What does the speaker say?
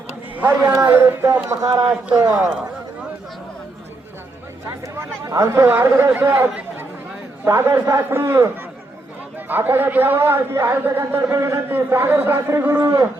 हरियाणा विरुद्ध महाराष्ट्र. आमचे मार्गदर्शक सागर शास्त्री आखाड्यात यावा अशी आयोजकांतर्फे विनंती. सागर शास्त्री गुरु.